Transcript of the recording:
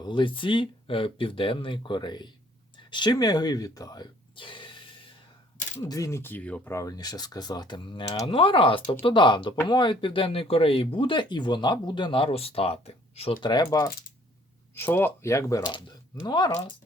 В лиці Південної Кореї. З чим я його і вітаю. Ну, двійників його правильніше сказати. Ну, а раз, тобто, да, допомога від Південної Кореї буде, і вона буде наростати. Що треба, що якби радує. Ну, а раз.